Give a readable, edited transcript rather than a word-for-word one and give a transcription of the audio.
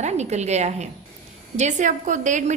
निकल गया है। जैसे आपको 1.5 मीटर।